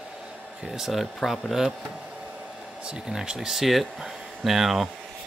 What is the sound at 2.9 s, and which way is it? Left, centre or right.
Speech, centre.